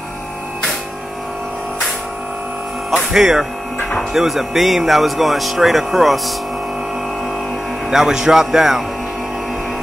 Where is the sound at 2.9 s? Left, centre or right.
Centre.